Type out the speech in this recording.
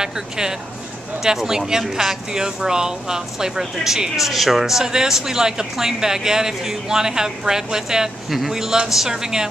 Cracker can definitely impact the overall flavor of the cheese. Sure. So this, we like a plain baguette if you want to have bread with it. We love serving it.